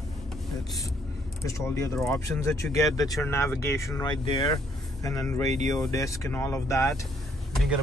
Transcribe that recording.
It's just all the other options that you get. That's your navigation right there, and then radio, disc, and all of that. And you get a